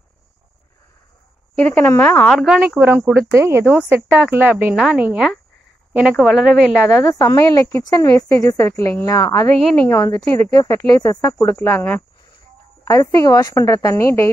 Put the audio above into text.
இதுக்கு நம்ம ஆர்கானிக் உரம் கொடுத்து எதுவும் செட் ஆகலை அப்படின்னா நீங்கள் எனக்கு வளரவே இல்லை, அதாவது சமையலில் கிச்சன் வேஸ்டேஜஸ் இருக்கு இல்லைங்களா, அதையே நீங்கள் வந்துட்டு இதுக்கு ஃபெர்டிலைசர்ஸாக கொடுக்கலாங்க. அரிசிக்கு வாஷ் பண்ணுற தண்ணி டெய்லி.